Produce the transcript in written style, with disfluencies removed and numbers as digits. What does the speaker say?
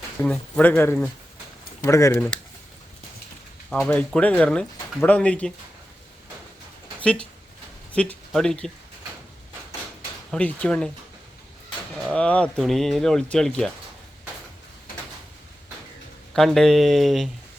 പിന്നെ ഇവിടെ കയറിയിരുന്ന്, ഇവിടെ കയറിയിരുന്ന്. ആ കൂടെ കയറുന്നു. ഇവിടെ വന്നിരിക്ക്. സിറ്റ് സിറ്റ്, അവിടെ ഇരിക്ക്, അവിടെ ഇരിക്ക് വേണേ. ആ തുണിയിൽ ഒളിച്ച് കളിക്കുക. കണ്ടേ.